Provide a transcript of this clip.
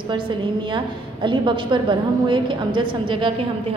पर सलीम मियाँ अली बख्श पर बरहम हुए कि अमजद समझेगा कि हम।